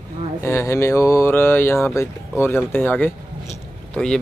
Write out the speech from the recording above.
हमें और यहाँ पे और चलते हैं आगे। तो ये।